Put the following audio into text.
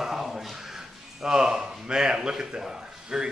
Oh man, look at that. Very.